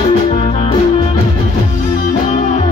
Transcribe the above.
(no speech)